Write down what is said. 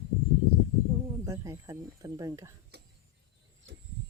โอ้ยเบิ่งให้เพิ่นเบิ่งกะ